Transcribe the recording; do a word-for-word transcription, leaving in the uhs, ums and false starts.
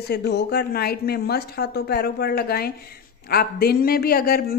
से धोकर नाइट में मस्ट हाथों पैरों पर लगाएं। आप दिन में भी अगर।